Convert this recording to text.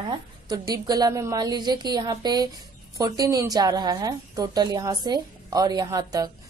है। तो डीप गला में मान लीजिए कि यहाँ पे 14 इंच आ रहा है टोटल, यहाँ से और यहाँ तक।